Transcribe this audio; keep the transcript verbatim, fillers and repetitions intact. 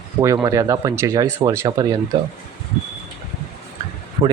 वयोमर्यादा पंचेचाळीस वर्षापर्यंत. पुढे.